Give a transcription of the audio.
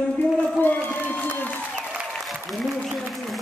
Give it up for our dancers, the New Dancers.